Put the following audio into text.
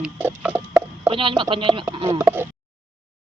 கொஞ்சம் கொஞ்சமாக, கொஞ்சம் கொஞ்சமாக.